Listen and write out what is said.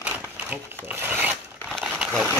Hope so. But, you